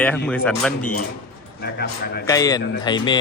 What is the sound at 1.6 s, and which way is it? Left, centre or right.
Speech, left.